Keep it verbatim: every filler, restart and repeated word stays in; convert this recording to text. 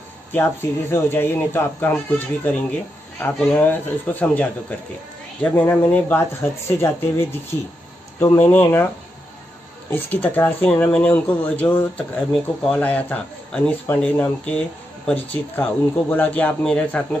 कि आप सीधे से हो जाइए, नहीं तो आपका हम कुछ भी करेंगे, आप है ना इसको समझा दो करके। जब है ना मैंने बात हद से जाते हुए दिखी तो मैंने है ना इसकी तकरार से है ना मैंने उनको जो तक, मेरे को कॉल आया था अनीस पांडे नाम के परिचित का, उनको बोला कि आप मेरे साथ में।